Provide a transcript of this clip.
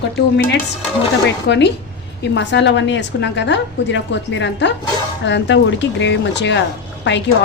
ఒక 2 మినిట్స్ మూత పెట్టుకొని ఈ మసాలా అవన్నీ వేసుకున్నాం కదా, పుదీనా కొత్తిమీర అంతా, అదంతా ఉడికి గ్రేవీ మంచిగా పైకి.